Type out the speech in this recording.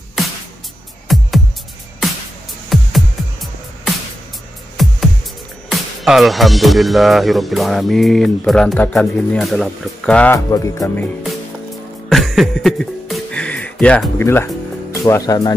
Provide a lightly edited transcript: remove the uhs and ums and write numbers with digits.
Alhamdulillahirabbil alamin. Berantakan ini adalah berkah bagi kami. Ya, beginilah suasana.